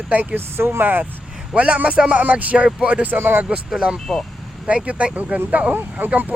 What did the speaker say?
Thank you so much. Wala masama mag-share po do sa mga gusto lang po. Thank you, thank you. Ang ganda oh. Hanggang po.